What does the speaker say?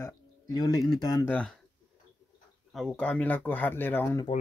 Yo लेख्ने त अन्त अब कामिलाको हात लिएर आउनु पर्ला।